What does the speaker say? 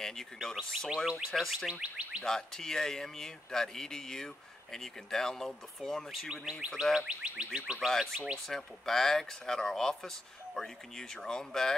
And you can go to soiltesting.tamu.edu and you can download the form that you would need for that. We do provide soil sample bags at our office, or you can use your own bag.